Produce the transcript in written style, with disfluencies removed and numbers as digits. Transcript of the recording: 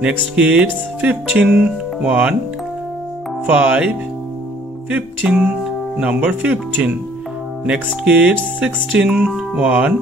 Next kids, 15, 1, 5, 15, number 15. Next kids, 16, 1,